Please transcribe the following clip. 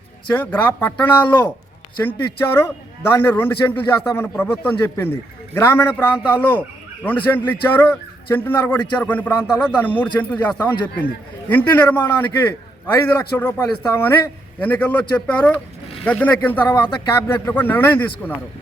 పట్టణాల్లో సెంటు ఇచ్చారు, దాన్ని 2 సెంట్లు చేస్తామని ప్రభుత్వం చెప్పింది. గ్రామీణ ప్రాంతాల్లో 2 సెంట్లు ఇచ్చారు, సెంటున్నర కూడా ఇచ్చారు కొన్ని ప్రాంతాల్లో, దాన్ని 3 సెంట్లు చేస్తామని చెప్పింది. ఇంటి నిర్మాణానికి 5 లక్షల రూపాయలు ఇస్తామని ఎన్నికల్లో చెప్పారు. గద్దెనెక్కిన తర్వాత క్యాబినెట్లో కూడా నిర్ణయం తీసుకున్నారు.